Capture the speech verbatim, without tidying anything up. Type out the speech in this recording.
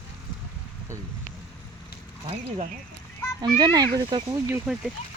ભાંગી જાય. સમજો ને, એ બધું કંઈક ઉગ્યું હોય તે.